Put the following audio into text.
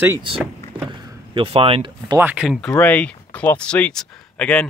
Seats. You'll find black and grey cloth seats. Again,